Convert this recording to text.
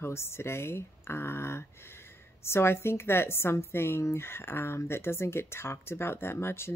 Post today. So I think that something that doesn't get talked about that much in